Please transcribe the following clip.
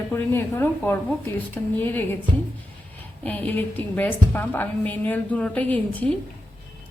করিনি এখনও, করবো। ক্লিপসটা নিয়ে রেখেছি। Electric breast pump আমি ম্যানুয়াল দুটোটাই কিনছি।